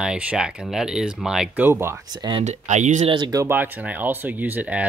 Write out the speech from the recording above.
My shack, and that is my GoBox. And I use it as a GoBox, and I also use it as